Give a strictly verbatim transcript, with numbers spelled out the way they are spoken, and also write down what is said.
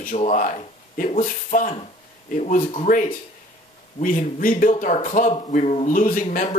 July. It was fun. It was great. We had rebuilt our club. We were losing members.